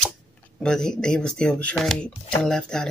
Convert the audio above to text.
But he was still betrayed and left out.